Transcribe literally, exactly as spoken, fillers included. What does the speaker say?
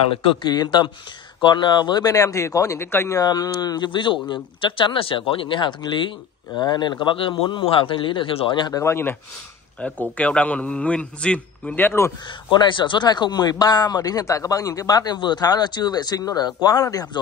Là cực kỳ yên tâm. Còn với bên em thì có những cái kênh, ví dụ chắc chắn là sẽ có những cái hàng thanh lý. Đấy, nên là các bác muốn mua hàng thanh lý để theo dõi nha. Đây các bác nhìn này. Đấy, cổ keo đang còn nguyên zin, nguyên đét luôn. Con này sản xuất hai không một ba mà đến hiện tại các bác nhìn cái bát em vừa tháo ra chưa vệ sinh nó đã quá là đẹp rồi.